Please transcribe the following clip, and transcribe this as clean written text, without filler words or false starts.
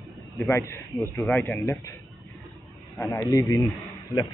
Divides, goes to right and left, and I live in left.